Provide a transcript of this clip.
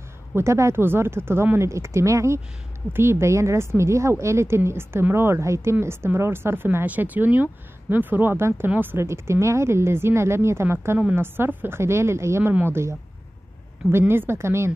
وتبعت وزارة التضامن الاجتماعي في بيان رسمي ليها وقالت ان هيتم استمرار صرف معاشات يونيو من فروع بنك ناصر الاجتماعي للذين لم يتمكنوا من الصرف خلال الأيام الماضية. وبالنسبة كمان.